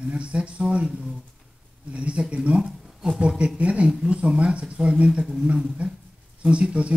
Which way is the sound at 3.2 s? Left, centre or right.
Right.